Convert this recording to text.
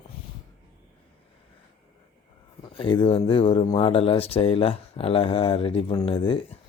இது வந்து ஒரு மாடலாக ஸ்டைலாக அழகாக ரெடி பண்ணது.